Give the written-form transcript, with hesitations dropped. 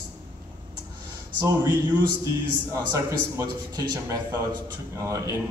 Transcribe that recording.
So we use these surface modification method in